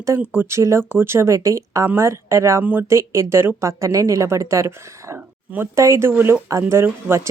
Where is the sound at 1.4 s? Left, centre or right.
Right.